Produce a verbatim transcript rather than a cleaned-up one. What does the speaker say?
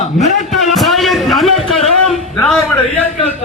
மிரட்டல் சாஹிப் அம்பேத்கரும் திராவிட இயக்க.